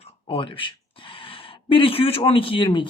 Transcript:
Öyle bir şey. 1, 2, 3, 12, 22.